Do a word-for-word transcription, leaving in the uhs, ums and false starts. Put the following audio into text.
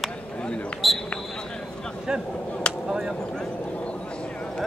Travaille un peu plus.